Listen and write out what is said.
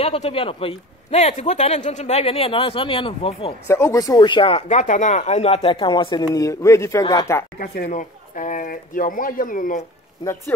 Yɛakɔtɔ bi anɔpa yi na yɛte gutter ne ntontom bɛɛwɛ ne yɛ nan so ne yɛ no mfɔfɔ. Sɛ wogu so wohwɛ a, gutter no a ɛnu ata ɛka ho asɛm no nie. Wei different gutter. Kasɛn no, deɛ ɔmo ayɛ no na tie.